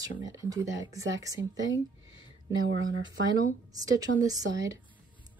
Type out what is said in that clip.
From it and do that exact same thing. Now we're on our final stitch on this side.